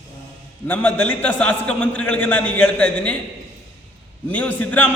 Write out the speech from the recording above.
ನಮ್ಮ ದಲಿತ ಶಾಸಕ ಮಂತ್ರಿಗಳಿಗೆ ನಾನು ಈಗ ಹೇಳ್ತಾ ಇದ್ದೀನಿ, ನೀವು ಸಿದ್ದರಾಮಯ್ಯ.